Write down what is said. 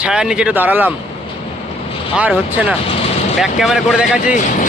ছায়ার নিচে একটু দাঁড়ালাম, আর হচ্ছে না। ব্যাক ক্যামেরা করে দেখাচ্ছি।